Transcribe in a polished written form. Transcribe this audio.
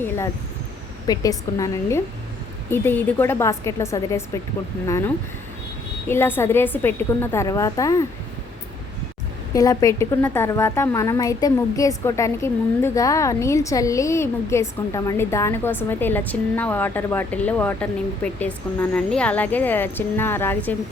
ఇలా పెట్టేసుకున్నానండి. ఇది కూడా బాస్కెట్లో సదిరేసి పెట్టుకుంటున్నాను. ఇలా సదిరేసి పెట్టుకున్న తర్వాత, మనమైతే ముగ్గు వేసుకోవటానికి ముందుగా నీళ్ళు చల్లి ముగ్గు వేసుకుంటామండి. దానికోసం అయితే ఇలా చిన్న వాటర్ బాటిల్లో వాటర్ నింపి పెట్టేసుకున్నానండి. అలాగే చిన్న రాగి చెంబు.